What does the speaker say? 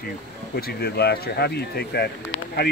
What you did last year. How do you take that? How do you